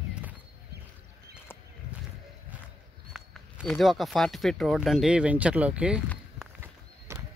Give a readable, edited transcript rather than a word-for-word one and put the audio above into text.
ఇది ఒక 40 feet road అండి వెంచర్లోకి.